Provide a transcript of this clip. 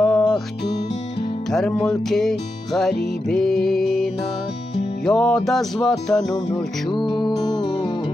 تو تر ملک غریبینت یاد از وطنم نور.